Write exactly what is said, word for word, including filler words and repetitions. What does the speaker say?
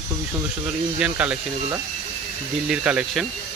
খুবই সুন্দর সুন্দর ইন্ডিয়ান কালেকশন, এগুলা দিল্লির কালেকশন।